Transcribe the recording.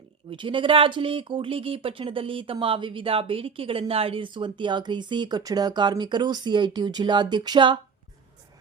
ವಿಜಯನಗರ ಜಿಲ್ಲೆ ಕೂಡ್ಲಿಗಿ ಪಟ್ಟಣದಲ್ಲಿ ತಮ್ಮ ವಿವಿಧ ಬೇಡಿಕೆಗಳನ್ನು ಈಡೇರಿಸುವಂತೆ ಆಗ್ರಹಿಸಿ ಕಟ್ಟಡ ಕಾರ್ಮಿಕರು ಸಿಐಟಿಯು ಜಿಲ್ಲಾಧ್ಯಕ್ಷ.